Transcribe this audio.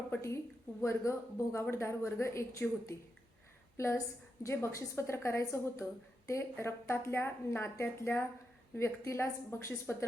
Property वर्ग भोगावतदार वर्ग 1ची होती. प्लस जे बक्षीसपत्र करायचं होतं ते रक्तातल्या नात्यातल्या व्यक्तीलाच बक्षीसपत्र.